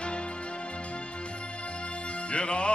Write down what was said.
Yet.